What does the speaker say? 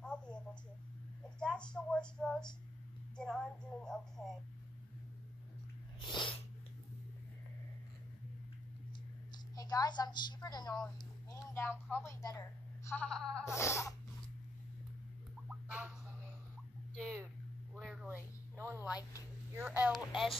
I'll be able to. If that's the worst roast, then I'm doing okay. Hey guys, I'm cheaper than all of you, meaning that I'm probably better. Ha ha ha ha ha. Dude, literally, no one liked you. You're LS.